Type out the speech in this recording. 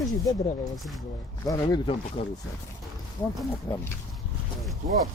Скажіть, де дерева у вас зрізали? Зараз вийдуть, я вам покажу все. Вон там прямо. Хлоп.